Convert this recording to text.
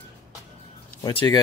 Wait till you guys.